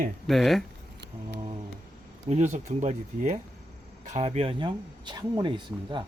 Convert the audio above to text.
네. 운전석 등받이 뒤에 가변형 창문에 있습니다.